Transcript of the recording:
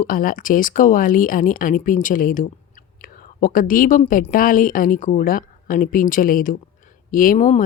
అలా చేసుకోవాలి అని అనిపించలేదు. ఒక దీపం పెట్టాలి అని కూడా అనిపించలేదు. ఏమో.